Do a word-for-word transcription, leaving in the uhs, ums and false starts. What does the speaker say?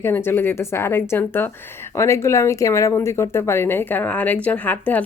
এখানে চলে যেতেছে। আরেকজন তো অনেকগুলো আমি ক্যামেরাবন্দি করতে পারি নাই, কারণ আরেকজন হাঁটতে হাঁটতে।